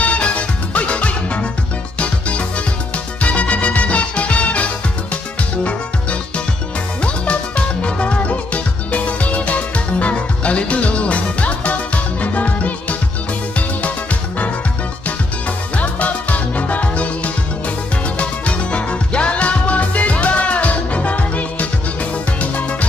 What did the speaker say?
Oi, oi. A little lower. Girl, I want it bad.